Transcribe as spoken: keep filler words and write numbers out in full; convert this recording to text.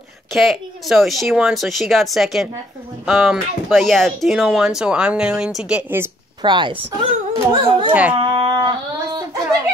Okay, so she won, so she got second. Um, but yeah, Dino won, so I'm going to get his prize. Okay. What's the prize?